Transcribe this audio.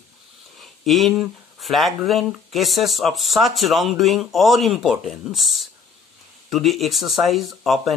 In flagrant cases of such wrongdoing or importance to the exercise of an